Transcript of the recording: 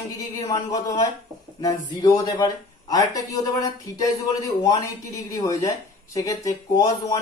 ডিগ্রির মান কত হয় না 0 হতে পারে। আর একটা কি হতে পারে না, theta is equal যদি 180 ডিগ্রি হয়ে যায়, সেক্ষেত্রে cos।